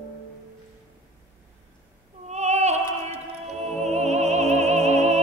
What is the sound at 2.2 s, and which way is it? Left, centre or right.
Opera, right.